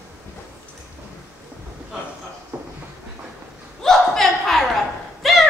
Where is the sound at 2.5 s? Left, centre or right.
Right.